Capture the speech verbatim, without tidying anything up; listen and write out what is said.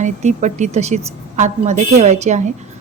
आणि ती पट्टी तशीच आतमध्ये ठेवायची आहे.